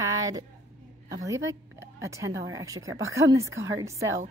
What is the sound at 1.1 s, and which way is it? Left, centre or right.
A woman's voice, centre.